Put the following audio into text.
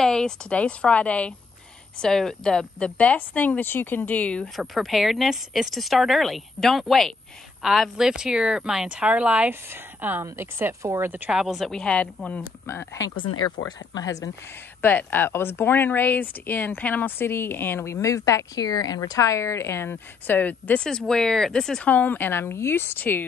Days. Today's Friday. So the best thing that you can do for preparedness is to start early. Don't wait. I've lived here my entire life, except for the travels that we had when Hank was in the Air Force, my husband. But I was born and raised in Panama City, and we moved back here and retired. And so this is home, and I'm used to